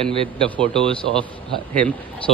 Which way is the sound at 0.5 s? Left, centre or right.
Centre.